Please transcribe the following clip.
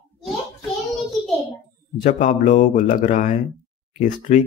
ये खेलने की टेबल। जब आप लोगों को लग रहा है कि इस ट्री।